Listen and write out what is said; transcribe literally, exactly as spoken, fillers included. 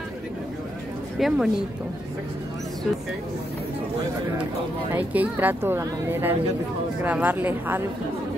Bien bonito. Ahí que ahí trato la manera de grabarles algo.